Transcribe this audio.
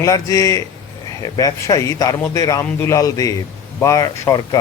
বাংলার যে ব্যবসায়ী তার মধ্যে রামদুলাল দেব বা সরকার।